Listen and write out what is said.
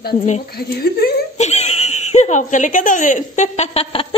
Ҳамхеле кардавдед.